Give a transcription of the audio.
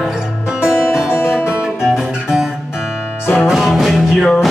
Something wrong with your